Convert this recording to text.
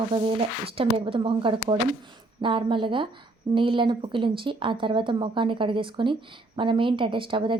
ఒకవేళ ఇష్టం లేకపోతే మొహం కడుక్కోవడం, నార్మల్గా నీళ్ళను పుక్కిలించి ఆ తర్వాత ముఖాన్ని కడిగేసుకొని మనం ఏంటంటే స్టవ్ దగ్గర.